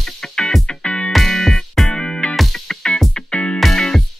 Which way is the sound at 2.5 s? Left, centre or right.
Centre.